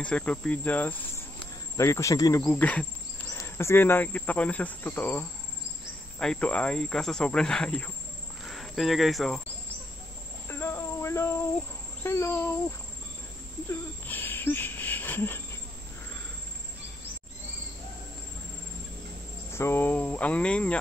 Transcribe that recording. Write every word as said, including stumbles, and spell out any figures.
Encyclopedias. Lagi ko siyang ginugoogle. Kasi ngayon nakikita ko na siya sa totoo. Eye to eye, kaso sobrang layo. Yan nyo guys, oh. Hello, hello, hello. So, ang name niya